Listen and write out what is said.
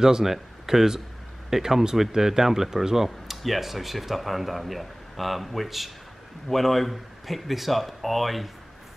Doesn't it? Because it comes with the down blipper as well. Yeah, so shift up and down, yeah. Which, when I picked this up, I